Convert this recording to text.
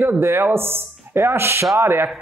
Delas é achar, é a